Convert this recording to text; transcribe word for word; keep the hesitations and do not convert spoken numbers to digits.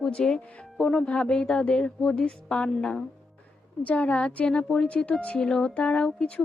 খুঁজে কোনোভাবেই তাদের হদিস পান না। যারা চেনা পরিচিত ছিল তারাও কিছু।